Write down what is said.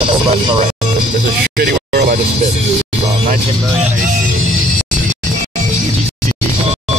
This is Shitty World by The Spits from 19 million AC.